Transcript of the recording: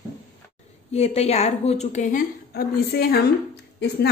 ये तैयार हो चुके हैं। अब इसे हम इस।